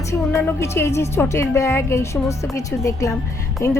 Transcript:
অন্যান্য কিছু, এই যে চটের ব্যাগ, এই সমস্ত কিছু দেখলাম, কিন্তু।